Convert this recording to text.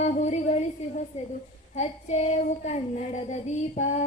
ಹುರಿಗೊಳಿಸಿ ಹೊಸೆದು ಹಚ್ಚೇವು ಕನ್ನಡದ ದೀಪ.